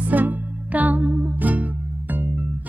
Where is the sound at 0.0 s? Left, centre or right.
Right.